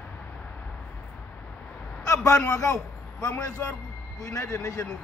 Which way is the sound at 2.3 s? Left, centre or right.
Left.